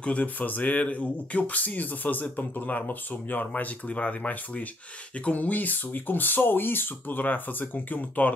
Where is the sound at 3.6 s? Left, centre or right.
Left.